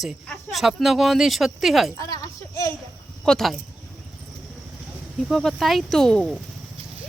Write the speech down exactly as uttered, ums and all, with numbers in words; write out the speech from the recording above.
স্বপ্ন কোনোদিন সত্যি হয়? কোথায়? কি বাবা, তাই তো।